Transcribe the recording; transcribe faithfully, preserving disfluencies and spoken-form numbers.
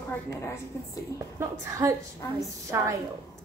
Pregnant, as you can see. Don't touch I'm my child.